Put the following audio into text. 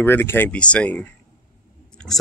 Really can't be seen.